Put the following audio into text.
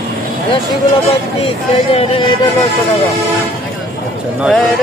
দেশিগুলো ভাই পিস, এই যে এটা 900 টাকা। আচ্ছা, 900।